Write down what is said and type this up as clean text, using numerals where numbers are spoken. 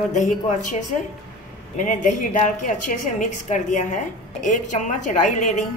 और दही को अच्छे से मैंने दही डाल के अच्छे से मिक्स कर दिया है। 1 चम्मच राई ले रही हूँ।